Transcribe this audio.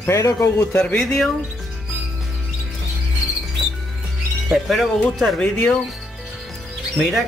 Espero que os guste el vídeo. Espero que os guste el vídeo. Mira.